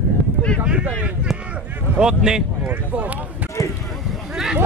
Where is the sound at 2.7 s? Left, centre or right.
Right.